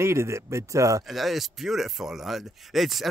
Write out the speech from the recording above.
Needed it, but that is beautiful. It's